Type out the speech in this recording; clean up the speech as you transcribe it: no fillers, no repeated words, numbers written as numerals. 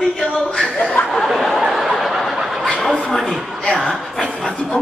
Ich auch. Klaus Manni. Ja. Weißt du was, du kommst?